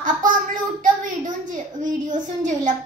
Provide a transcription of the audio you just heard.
അപ്പൊ നമ്മൾ ഒട്ടും വീഡിയോസും ചെയ്യില്ല.